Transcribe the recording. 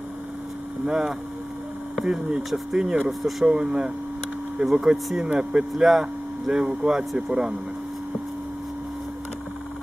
На тильній частині розташована евакуаційна петля для евакуації поранених.